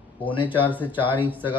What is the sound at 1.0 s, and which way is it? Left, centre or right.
Speech, centre.